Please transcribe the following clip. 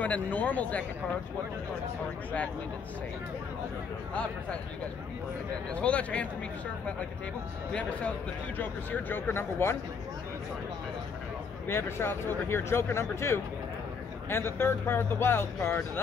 In a normal deck of cards, what the cards are exactly the same. Precisely, you guys would be perfect at this. Hold out your hand for me, sir, flat like a table. We have ourselves the two jokers here, joker number one. We have ourselves over here, joker number two. And the third card, the wild card, the